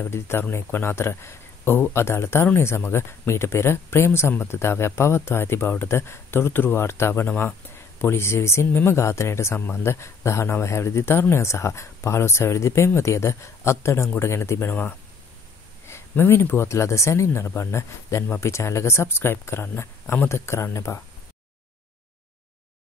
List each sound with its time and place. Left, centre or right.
0.0 s speech: left